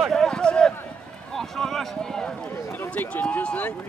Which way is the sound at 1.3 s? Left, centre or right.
Centre.